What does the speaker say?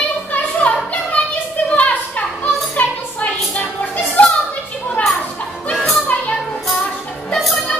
Ухажер, гармонист Ивашка, он ходил своей гармошкой, словно чебурашка, хоть новая рубашка, да только.